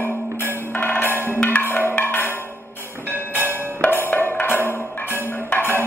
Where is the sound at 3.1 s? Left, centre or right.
Right.